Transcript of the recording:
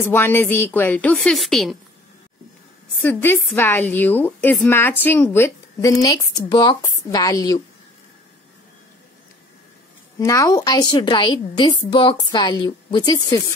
1 is equal to 15. So this value is matching with the next box value. Now I should write this box value, which is 15.